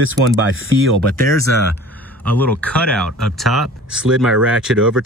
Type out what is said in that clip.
This one by feel, but there's a little cutout up top. Slid my ratchet over.